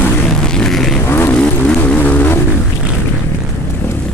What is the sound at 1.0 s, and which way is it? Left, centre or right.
Vehicle, left.